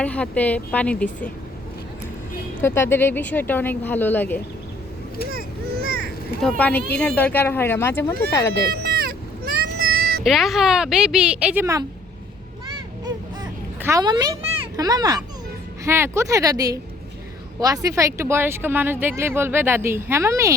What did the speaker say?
হাতে পানি দিছে, তো তাদের এই বিষয়টা অনেক ভালো লাগে। তো পানি কেনার দরকার হয় না, মাঝে মধ্যে তারা দেয়। রাহা বেবি, এই যে মাম, খাও মামি। হ্যাঁ মামা, হ্যাঁ কোথায় দাদি? ওয়াসিফা একটু বয়স্ক মানুষ দেখলেই বলবে দাদি। হ্যাঁ মামি।